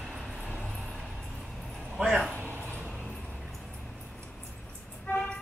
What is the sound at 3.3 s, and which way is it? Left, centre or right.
Vehicle, centre.